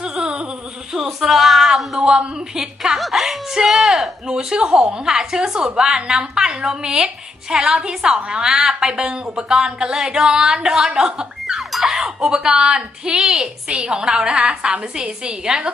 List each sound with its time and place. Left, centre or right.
0.0 s a sound: centre
0.9 s speech: centre
2.0 s a woman's voice: centre
4.3 s a woman's voice: centre